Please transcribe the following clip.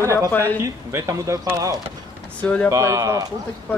Olhar pra ele. Aqui, o vento tá mudando pra lá, ó. Se olhar pra ele e falar, puta que pariu.